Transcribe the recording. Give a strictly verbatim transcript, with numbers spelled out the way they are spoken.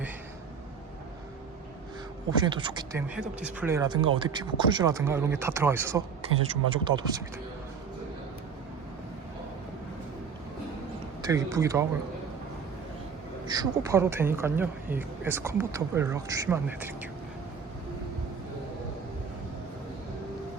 옵션이 더 좋기 때문에 head-up display라든가 adaptive cruise라든가 이런 게 다 들어가 있어서 굉장히 좀 만족도가 높습니다. 되게 이쁘기도 하고요. 출고 바로 되니까요. 이 S 컨버터블 연락 주시면 안내해드릴게요.